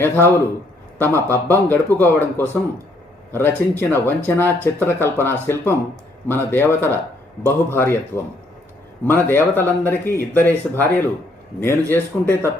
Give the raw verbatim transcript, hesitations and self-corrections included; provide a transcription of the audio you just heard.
మేధావులు తమ పబ్బం గడుపుకోవడం కోసం రచించిన వంచనా చిత్రకల్పనా శిల్పం మన దేవతల బహుభార్యత్వం. మన దేవతలందరికీ ఇద్దరేసి భార్యలు నేను చేసుకుంటే తప్ప.